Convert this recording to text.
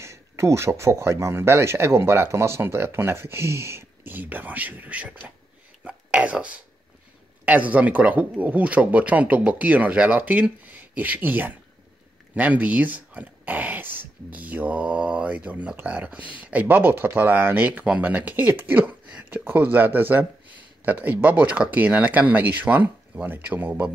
Túl sok fokhagyma ment bele, és Egon barátom azt mondta, hogy attól ne félj. Így be van sűrűsödve. Na ez az. Ez az, amikor a húsokból, csontokból kijön a zselatin, és ilyen. Nem víz, hanem ez. Jaj, Donna Klára. Egy babot, ha találnék, van benne 2 kiló, csak hozzáteszem. Tehát egy babocska kéne nekem, meg is van. Van egy csomó bab.